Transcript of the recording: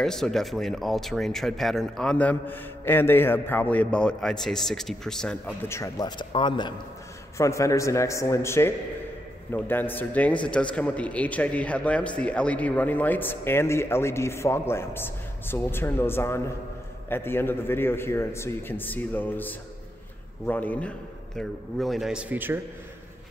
So definitely an all-terrain tread pattern on them, and they have probably about, I'd say, 60% of the tread left on them. Front fender's in excellent shape. No dents or dings. It does come with the HID headlamps, the LED running lights, and the LED fog lamps. So we'll turn those on at the end of the video here, and so you can see those running. They're a really nice feature.